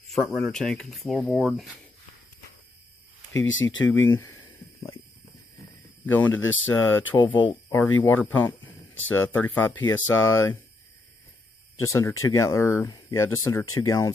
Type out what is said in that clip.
Front runner tank and floorboard, PVC tubing, like going to this 12 volt RV water pump. It's 35 PSI, just under 2 gallons, yeah, just under 2 gallons.